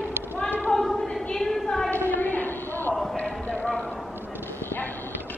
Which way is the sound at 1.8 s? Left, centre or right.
Left.